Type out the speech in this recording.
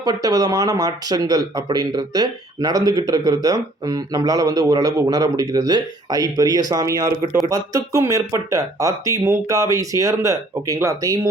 ஏகப்பட்ட விதமான மாற்றங்கள் அப்படின்றது நடந்துகிட்டு இருக்கிறத நம்மளால வந்து ஓரளவு உணர முடிகிறது. ஐ பெரியசாமியா இருக்கட்டும், 10க்கும் மேற்பட்ட அதிமுகவை சேர்ந்த, ஓகேங்களா,